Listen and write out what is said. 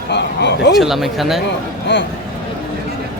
দেখছিলাম এখানে।